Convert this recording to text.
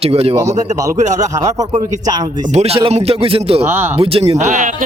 ঠিক হয়ে যাবো আমাকে। আমাদের ভালো করে আর হারার পর কবি কি চান্স দিছে। বরিশালে মুখটা কইছেন তো, হ্যাঁ। বুঝছেন কিন্তু।